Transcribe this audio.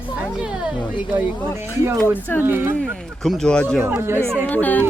아니 이거 귀여운 저기 금 좋아하죠? 귀여운 열쇠고리.